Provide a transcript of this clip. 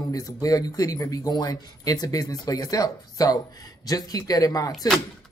As well. You could even be going into business for yourself. So just keep that in mind too.